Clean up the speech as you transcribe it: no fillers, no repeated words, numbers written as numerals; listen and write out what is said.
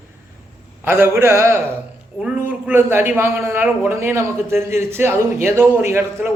அதை விட உள்ளூருக்குள்ளே இந்த அடி வாங்கினதுனால உடனே நமக்கு தெரிஞ்சிருச்சு. அதுவும் ஏதோ ஒரு இடத்துல.